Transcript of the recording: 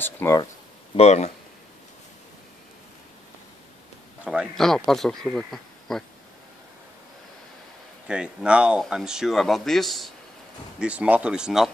Burn. Vai. No, no, parto, scusa qua. Vai. Okay, now I'm sure about this. This motor is not